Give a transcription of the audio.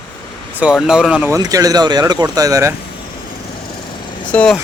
So ಅಣ್ಣವರು ನಾನು ಒಂದು ಕೇಳಿದರೆ ಅವ್ರು ಎರಡು ಕೊಡ್ತಾ ಇದ್ದಾರೆ. ಸೊ.